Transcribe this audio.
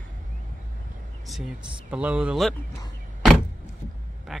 See, it's below the lip. Back.